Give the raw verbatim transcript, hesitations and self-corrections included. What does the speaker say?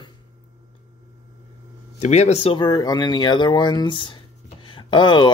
Did we have a silver on any other ones? Oh,